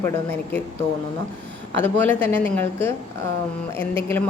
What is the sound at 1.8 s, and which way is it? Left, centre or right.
A woman's voice, centre.